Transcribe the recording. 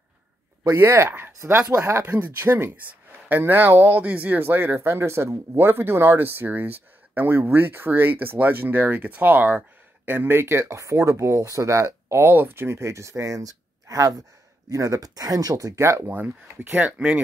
But yeah, so that's what happened to Jimmy's. And now, all these years later, Fender said, what if we do an artist series and we recreate this legendary guitar and make it affordable so that all of Jimmy Page's fans have, you know, the potential to get one. We can't manufacture.